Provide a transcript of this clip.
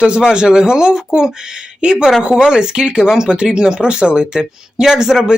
То зважили головку і порахували, скільки вам потрібно просолити. Як зробити?